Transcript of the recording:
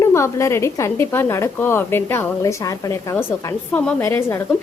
மாப்பிள்ளை ரெடி, கண்டிப்பாக நடக்கும் அப்படின்ட்டு அவங்களே ஷேர் பண்ணியிருக்காங்க. ஸோ கன்ஃபார்மாக மேரேஜ் நடக்கும்.